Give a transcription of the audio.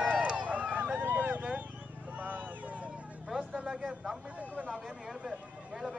ಕಣ್ಣೆದುರುಗಡೆ ಇದೆ. ಪರ್ಸನಲ್ ಆಗಿ ನಮ್ಮ ಇದಕ್ಕೂ ನಾವೇನು ಹೇಳಬೇಕು.